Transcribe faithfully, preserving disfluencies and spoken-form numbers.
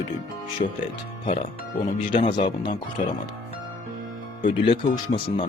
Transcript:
Ödül, şöhret, para onu vicdan azabından kurtaramadı. Ödüle kavuşmasından.